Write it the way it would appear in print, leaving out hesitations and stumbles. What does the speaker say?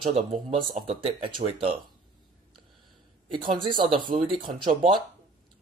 The movements of the tape actuator. It consists of the fluidic control board,